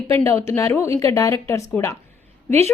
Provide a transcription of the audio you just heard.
Depend అవుతున్నారు ఇంకా directors కూడా.